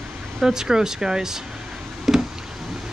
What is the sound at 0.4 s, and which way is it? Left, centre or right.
Speech, centre.